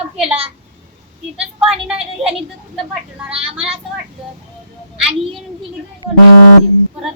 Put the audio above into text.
केला, तिथंच पाणी नाही तर ह्यांनी तर कुठलं पाठवणार? आम्हाला असं वाटलं आणि येऊन दिली की परत.